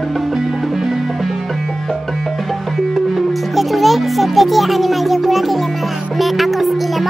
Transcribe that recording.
J'ai trouvé ce petit animal, je crois qu'il est malade, mais à cause il est mort.